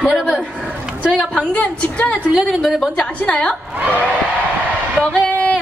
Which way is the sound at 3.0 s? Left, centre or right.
Left.